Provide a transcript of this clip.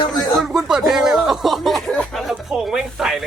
คุณเปิดเพลงเลยเหรอ ลำโพงแม่งใส่เลย